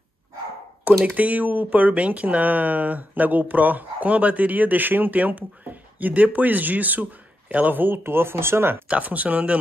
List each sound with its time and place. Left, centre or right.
1.0 s speech: right
8.8 s speech: right